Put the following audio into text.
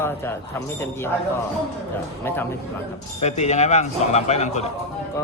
ก็จะทำให้เต็มที่ครับก็จะไม่ทำให้ผิดหวังครับ สถิติยังไงบ้างสองสามไฟต์หลังสุดอะ